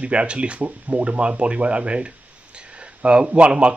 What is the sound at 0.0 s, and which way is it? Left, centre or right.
Speech, right.